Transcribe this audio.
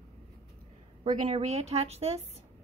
We're going to reattach this.